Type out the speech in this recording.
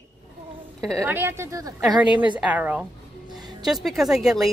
Why do you have to do the And her name is Arrow. Just because I get lazy.